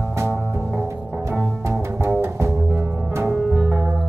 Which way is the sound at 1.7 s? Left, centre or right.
Right.